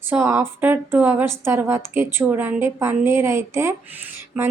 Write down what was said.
So after 2 hours తర్వాతకి చూడండి, పన్నీర్ అయితే.